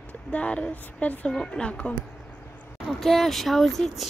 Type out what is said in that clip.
Dar sper să vă placă. Ok, așa auziți.